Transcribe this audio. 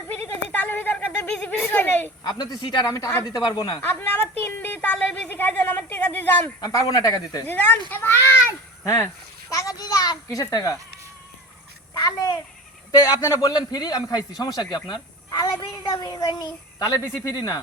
Free করছি, তালের ভিতর কাতে বেশি ফ্রি করে নাই। আপনি তো সিটার, আমি টাকা দিতে পারবো না। আপনি আমার 3 দি তালের বেশি খাইছেন, আমার টাকা দিয়ে যান। আমি পারবো না টাকা দিতে। দিয়ে যান। ভাই। হ্যাঁ। টাকা দিয়ে যান। কিসের টাকা? তালের। তে আপনারা বললেন ফ্রি, আমি খাইছি, সমস্যা কি আপনার? তালের ফ্রি তো ফ্রি করিনি। তাহলে বেশি ফ্রি না।